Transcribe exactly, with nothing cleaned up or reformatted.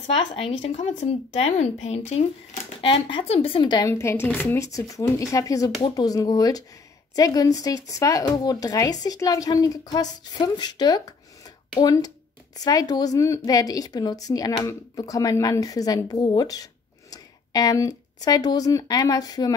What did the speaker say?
Das war's eigentlich. Dann kommen wir zum Diamond Painting. Ähm, hat so ein bisschen mit Diamond Painting für mich zu tun. Ich habe hier so Brotdosen geholt. Sehr günstig. zwei Euro dreißig, glaube ich, haben die gekostet. Fünf Stück. Und zwei Dosen werde ich benutzen. Die anderen bekommt mein Mann für sein Brot. Ähm, zwei Dosen, einmal für